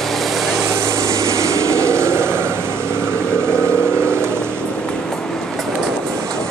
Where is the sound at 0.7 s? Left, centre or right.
Right.